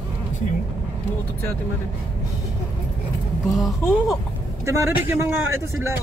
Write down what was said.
Umuutot si Ate Marivic. Baho! Ate Marivic, yung mga ito sila.